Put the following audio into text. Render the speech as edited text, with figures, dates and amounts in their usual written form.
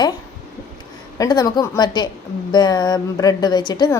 എന്നിട്ട് നമുക്ക് മറ്റേ ബ്രെഡ് വെച്ചിട്ട്.